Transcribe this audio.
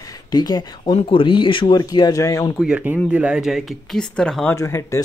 ठीक है, उनको रीअश्योर किया जाए, उनको यकीन दिलाया जाए कि किस तरह जो है टेस्ट।